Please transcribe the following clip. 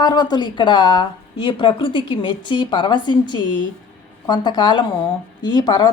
పార్వతులు ఇక్కడ ఈ ప్రకృతికి మెచ్చి పరవశించి కొంతకాలము ఈ.